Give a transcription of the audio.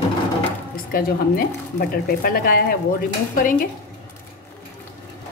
इसका जो हमने बटर पेपर लगाया है वो रिमूव करेंगे।